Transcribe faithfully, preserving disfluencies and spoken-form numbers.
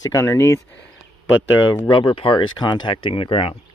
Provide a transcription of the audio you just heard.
Underneath, but the rubber part is contacting the ground.